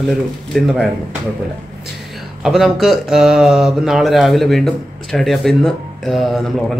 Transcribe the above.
നല്ലൊരു ഡിന്നറായിരുന്നു, കുഴപ്പമില്ല. അപ്പോൾ നമുക്ക് നാളെ രാവിലെ വീണ്ടും സ്റ്റാർട്ട് ചെയ്യാം. അപ്പോൾ ഇന്ന് നമ്മൾ ഉറങ്ങാൻ.